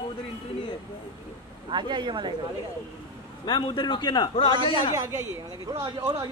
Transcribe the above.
उधर एंट्री नहीं है। आगे आइए मलाइका। मैम उधर रुकिए ना। थोड़ा आगे आइए, आगे आइए, थोड़ा आगे और आगे।